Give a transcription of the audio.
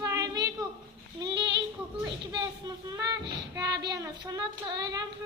Milli İlkokulu 2B sınıfında Rabia Naz. Sanatla Öğren.